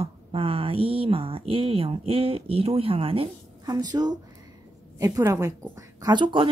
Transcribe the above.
마, 2, 마, 1, 0, 1, 2로 향하는 함수 f라고 했고, 가조건을.